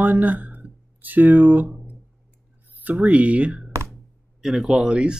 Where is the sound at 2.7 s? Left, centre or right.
Right.